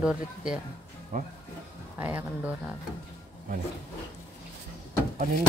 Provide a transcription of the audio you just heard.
Kendor itu dia. Hah? Kayak kendor. Mana? Kan ini.